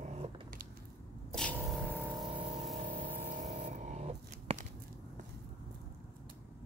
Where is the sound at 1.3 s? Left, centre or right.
Centre.